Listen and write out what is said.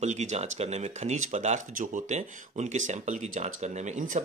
की जांच करने में, खनिज पदार्थ जो होते हैं उनके सैंपल की जांच करने में, इन सब।